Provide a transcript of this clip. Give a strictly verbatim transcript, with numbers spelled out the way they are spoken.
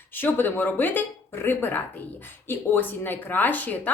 Що будемо робити? Прибирати її. І осінь найкращий етап.